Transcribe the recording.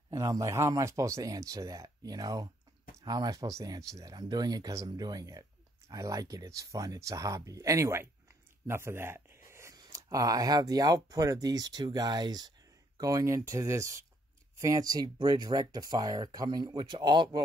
And I'm like, how am I supposed to answer that? You know, how am I supposed to answer that? I'm doing it because I'm doing it. I like it. It's fun. It's a hobby. Anyway, enough of that. I have the output of these two guys going into this fancy bridge rectifier coming, which all